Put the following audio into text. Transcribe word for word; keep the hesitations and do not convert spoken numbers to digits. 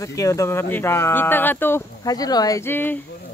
개 얻어갑니다. 이따가 또 가지러 와야지.